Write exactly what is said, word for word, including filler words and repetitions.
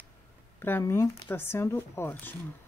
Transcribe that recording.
Pra mim, tá sendo ótimo.